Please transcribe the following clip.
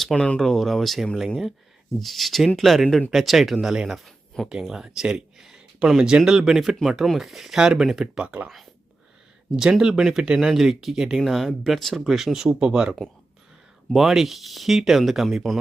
பண்ணணுன்ற ஒரு அவசியம் இல்லைங்க. ஜென்டிலாக ரெண்டும் டச் ஆகிட்டு இருந்தாலே எனஃப். ஓகேங்களா? சரி, இப்போ நம்ம ஜென்ரல் பெனிஃபிட் மற்றும் ஹேர் பெனிஃபிட் பார்க்கலாம். ஜென்ரல் பெனிஃபிட் என்னன்னு சொல்லி கேட்டிங்கன்னா, பிளட் சர்க்குலேஷன் சூப்பராக இருக்கும். பாடி ஹீட்டை வந்து கம்மி பண்ணும்.